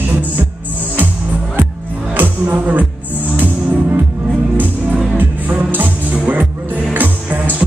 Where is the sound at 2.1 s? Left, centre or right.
Right.